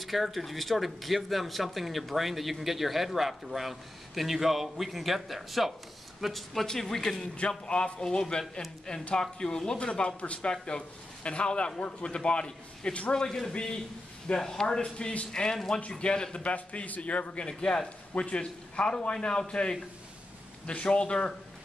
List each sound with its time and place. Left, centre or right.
0.0 s speech: centre
7.3 s a man's voice: left
16.4 s a man's voice: left
17.5 s a man's voice: centre
18.1 s a man's voice: left